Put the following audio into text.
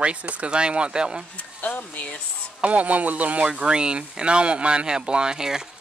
Racist, because I ain't want that one. A mess. I want one with a little more green, and I don't want mine to have blonde hair.